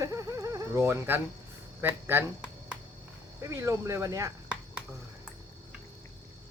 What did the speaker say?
ร้อนกัน เผ็ดกัน ไม่มีลมเลยวันเนี้ย